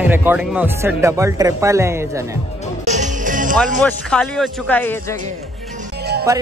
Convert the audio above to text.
Recording में उससे double triple है ये जने। ऑलमोस्ट खाली हो चुका है ये जगह। पर।